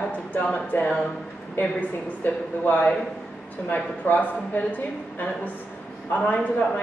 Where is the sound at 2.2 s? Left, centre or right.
Left.